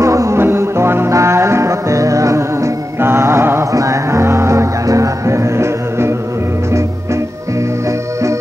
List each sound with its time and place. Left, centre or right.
0.0 s music: right
0.4 s music: right
3.7 s music: right